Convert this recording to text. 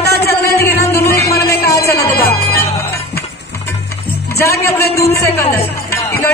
पता चल गई कि ना दोनों के मन में का चलत बा। जाके अपने दूत से कहलन।